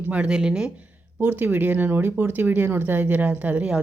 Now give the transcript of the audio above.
ಮಾಡ್ದಲೇ ಪೂರ್ತಿ ವಿಡಿಯೋನ ನೋಡಿ. ಪೂರ್ತಿ ವಿಡಿಯೋ ನೋಡ್ತಾ ಇದ್ದೀರಾ ಅಂತಾದರೆ.